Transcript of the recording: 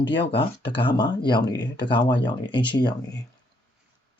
တယောက်ကတံခါးမှာရောက်နေတယ်တံခါးဝရောက်နေတယ်အိမ်ရှေ့ရောက်နေတယ်။